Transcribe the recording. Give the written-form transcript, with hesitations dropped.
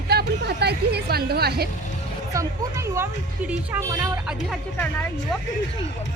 तर आपण पाहताय की हे बांधव आहेत. संपूर्ण युवा पिढीच्या मनावर अधिराज्य करणारे युवा पिढीचे युवक.